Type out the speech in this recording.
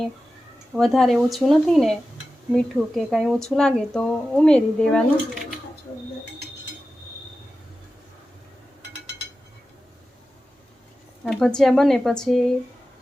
વધારે ઓછું નથી ને મીઠું કે કાંઈ ઓછું લાગે તો ઉમેરી દેવાનું. આ ભજીયા બને પછી.